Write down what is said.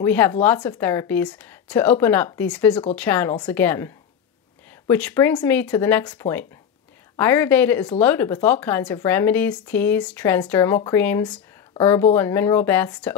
We have lots of therapies to open up these physical channels again. Which brings me to the next point. Ayurveda is loaded with all kinds of remedies, teas, transdermal creams, herbal and mineral baths to